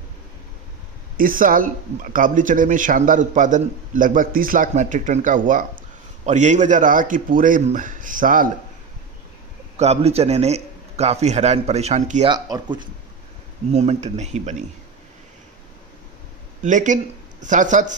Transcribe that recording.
इस साल काबुली चने में शानदार उत्पादन लगभग 30 लाख मैट्रिक टन का हुआ और यही वजह रहा कि पूरे साल काबुली चने ने काफ़ी हैरान परेशान किया और कुछ मूवमेंट नहीं बनी। लेकिन साथ साथ।